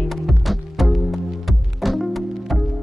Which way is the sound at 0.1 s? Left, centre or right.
Centre.